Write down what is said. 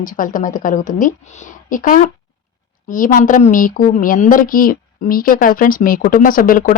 మంచి ఫలితం అయితే కలుగుతుంది. ఇక ఈ మంత్రం మీకు మీ అందరికీ, మీకే కాదు ఫ్రెండ్స్, మీ కుటుంబ సభ్యులకు కూడా.